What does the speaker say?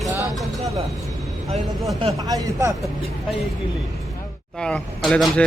आता आलेत आमचे.